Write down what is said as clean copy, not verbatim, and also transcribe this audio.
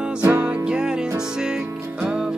Are getting sick of.